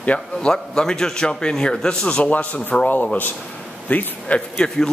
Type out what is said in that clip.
Yeah, let me just jump in here. This is a lesson for all of us. If you